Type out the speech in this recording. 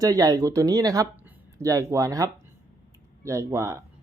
จะใหญ่กว่าตัวนี้นะครับ ใหญ่กว่านะครับ ใหญ่กว่า